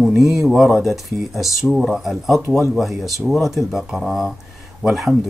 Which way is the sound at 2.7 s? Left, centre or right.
Centre.